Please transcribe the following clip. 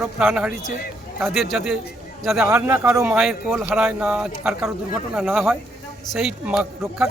প্রাণ হারিয়েছে, তাদের যাতে আর না কারো মায়ের কোল হারায় না, আর কারো দুর্ঘটনা না হয়, সেই মা রক্ষা।